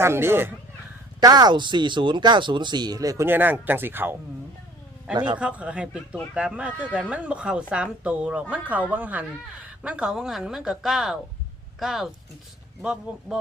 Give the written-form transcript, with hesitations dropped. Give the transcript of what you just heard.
สั่นดิ 940 904 เลขคุณยายนางจังสีเขา อันนี้เขาก็ให้ปิดตัวกลับมาคือกันมันบ่เข้าสามตัวหรอก มันเข้าวังหัน มันเข้าวังหันมันก็ 9 9 บ่